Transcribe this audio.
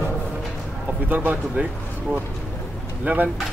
Of Vidarbha to break. Score 11.